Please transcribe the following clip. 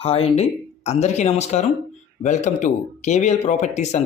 Hi అండి, అందరికీ నమస్కారం. Welcome to KVL Properties and.